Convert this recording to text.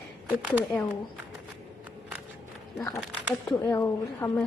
F2L นะครับ F2L ทำไม